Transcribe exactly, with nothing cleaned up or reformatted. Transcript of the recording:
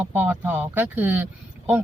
ปทก็คือองค์